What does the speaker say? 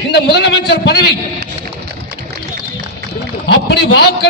இந்த முதலமைச்சர் பதவி. அப்படி வாக்கு.